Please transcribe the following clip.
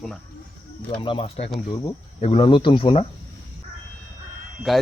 পোনা, কিন্তু আমরা মাছটা এখন ধরবো। এগুলো নতুন পোনা।